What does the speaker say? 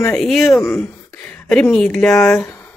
И ремни для